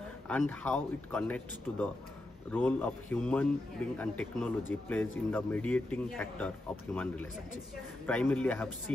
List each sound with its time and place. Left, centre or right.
0.3 s speech: centre